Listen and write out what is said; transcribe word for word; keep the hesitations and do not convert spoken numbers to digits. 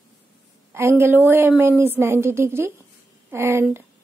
Angle O M N is ninety degree and